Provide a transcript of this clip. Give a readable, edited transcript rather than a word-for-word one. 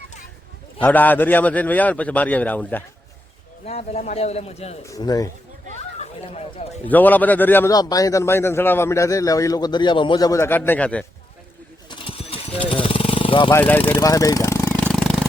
હવે આ દરિયામાં જઈને વહી આવે ને પછી મારી આવી રાઉન્ડ. ના, પેલા મારી આવે એટલે મજા આવે. નહીં, જો ઓલા બધા દરિયામાં જો આમ પાણીતન પાણીતન ચડાવવા માંડ્યા છે, એટલે હવે એ લોકો દરિયામાં મોજા મોજા કાઢી નાખ્યા છે. જો આ ભાઈ જાય છે, એની વાહે બેસી જા.